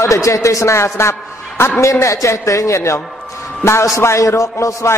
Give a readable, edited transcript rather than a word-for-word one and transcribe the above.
តែចេះទេសនាស្ដាប់ អត់មានអ្នកចេះទេញាតិញោម ដើរស្វែងរកនោះស្វែង។